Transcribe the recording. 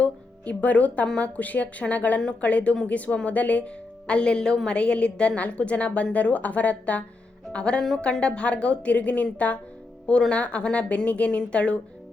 ಇಬ್ಬರೂ ತಮ್ಮ ಖುಷಿಯ ಕ್ಷಣಗಳನ್ನು ಕಳೆದು ಮುಗಿಸುವ ಮೊದಲೇ ಅಲ್ಲೆಲ್ಲೋ ಮರೆಯಲ್ಲಿದ್ದ ನಾಲ್ಕು ಜನ ಬಂದರು ಅವರತ್ತ. ಅವರನ್ನು ಕಂಡ ಭಾರ್ಗವ್ ತಿರುಗಿ ನಿಂತ. ಪೂರ್ಣ ಅವನ ಬೆನ್ನಿಗೆ ನಿಂತಳು.